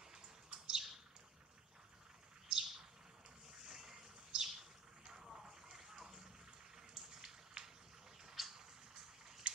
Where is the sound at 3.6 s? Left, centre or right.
Centre.